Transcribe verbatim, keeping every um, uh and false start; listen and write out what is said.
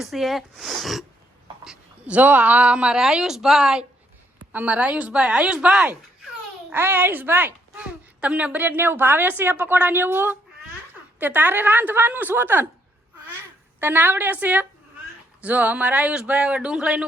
છે. જો આ અમારે આયુષભાઈ, અમારા આયુષભાઈ, આયુષભાઈ, એ આયુષભાઈ, તમને બ્રેડ ને એવું ભાવે છે, પકોડા ને એવું? તે તારે રાંધવાનું છો તન તને આવડે છે? જો અમારા આયુષભાઈ હવે ડુંગળીનું.